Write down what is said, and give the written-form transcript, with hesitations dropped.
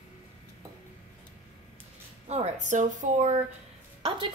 All right, so for optical